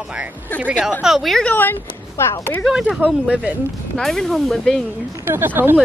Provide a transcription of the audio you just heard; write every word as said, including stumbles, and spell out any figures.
Walmart. Here we go. Oh, we are going, wow, we are going to Home Living. Not even Home Living. Just Home Living.